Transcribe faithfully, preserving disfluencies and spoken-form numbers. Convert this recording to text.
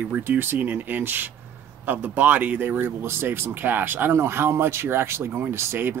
Reducing an inch of the body, they were able to save some cash. I don't know how much you're actually going to save.